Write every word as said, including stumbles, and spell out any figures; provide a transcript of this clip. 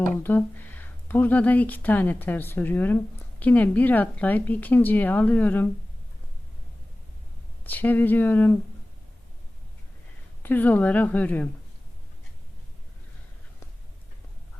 Oldu. Burada da iki tane ters örüyorum. Yine bir atlayıp ikinciyi alıyorum. Çeviriyorum. Düz olarak örüyorum.